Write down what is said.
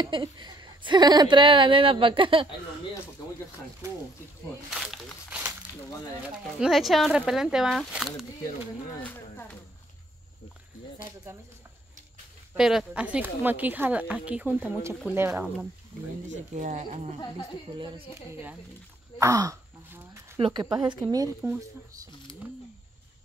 Se van a traer a la nena para acá. Ahí lo miran porque muchos zancudos, chicos. Lo van a dejar todo. No se echaron repelente, va. No le pusieron nada para que Pero así como aquí, aquí junta mucha culebra, mamá. Bien dice que han visto culebras aquí grandes. Ah. Ajá. Lo que pasa es que mire cómo está. Sí.